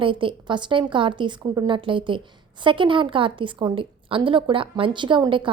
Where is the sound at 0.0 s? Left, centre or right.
Right.